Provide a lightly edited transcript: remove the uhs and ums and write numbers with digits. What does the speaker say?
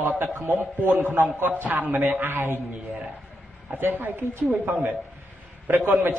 ទឹកឃ្មុំពួនក្នុងកត់ឆាន់ម្នាក់ឯង អត់ចេះឲ្យគេជួយផងទេ។ ព្រះគុណម្